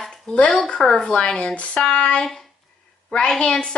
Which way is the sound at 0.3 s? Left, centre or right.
Centre.